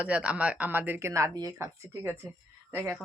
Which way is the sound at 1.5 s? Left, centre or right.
Right.